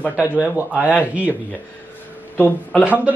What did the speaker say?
दुपट्टा जो है वो आया ही अभी है। तो अल्हम्दुलिल्लाह।